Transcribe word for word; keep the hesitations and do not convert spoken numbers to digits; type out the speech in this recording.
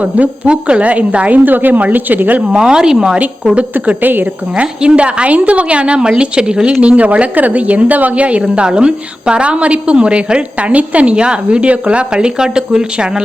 வந்து பூக்களை இந்த ஐந்து வகை மல்லிச்செடிகள் மாறி மாறி கொடுத்துக்கிட்டே இருக்குங்க. இந்த ஐந்து வகையான மல்லிச்செடிகளில் நீங்க வளர்க்குறது எந்த வகையா இருந்தாலும் பராமரிப்பு முறைகள் தனித்தனியா வீடியோக்களா கள்ளிக்காட்டு குயில் சேனல்.